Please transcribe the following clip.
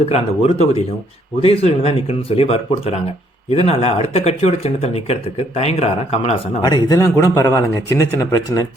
இருக்கிற அந்த ஒரு தொகுதியிலும் உதயசூரியன் தான் நிற்கணும்னு சொல்லி வற்புறுத்துறாங்க. இதனால அடுத்த கட்சியோட சின்னத்தில் நிற்கிறதுக்கு தயங்குறாராம் கமல்ஹாசன். அட இதெல்லாம் கூட பரவாயில்லைங்க, சின்ன சின்ன பிரச்சனை.